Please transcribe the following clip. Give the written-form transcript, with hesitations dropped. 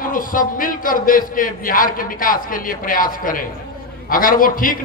पुरुष सब मिलकर देश के, बिहार के विकास के लिए प्रयास करें। अगर वो ठीक।